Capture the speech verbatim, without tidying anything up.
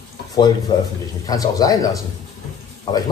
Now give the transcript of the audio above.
Folgen veröffentlichen. Ich kann es auch sein lassen. Aber ich